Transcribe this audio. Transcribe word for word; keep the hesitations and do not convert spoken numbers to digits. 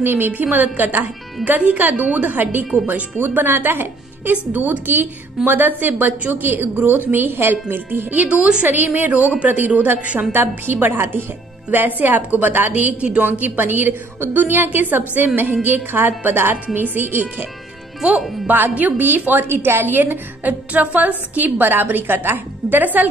में भी मदद करता है। गधी का दूध हड्डी को मजबूत बनाता है। इस दूध की मदद से बच्चों के ग्रोथ में हेल्प मिलती है। ये दूध शरीर में रोग प्रतिरोधक क्षमता भी बढ़ाती है। वैसे आपको बता दें कि डोंकी पनीर दुनिया के सबसे महंगे खाद्य पदार्थ में से एक है। वो वाग्यू बीफ और इटालियन ट्रफल्स की बराबरी करता है। दरअसल।